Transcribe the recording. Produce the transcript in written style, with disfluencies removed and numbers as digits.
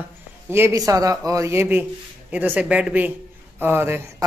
ये भी सारा और ये भी इधर से बेड भी। और।